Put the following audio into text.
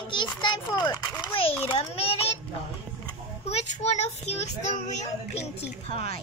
It's time for... Wait a minute. Which one of you is the real Pinkie Pie?